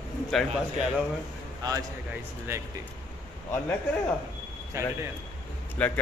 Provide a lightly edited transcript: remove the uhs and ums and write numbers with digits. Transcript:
Time pass कह रहा हूँ मैं। आज है guys leg day. और लेग करेगा? सैटरडे है। लेग।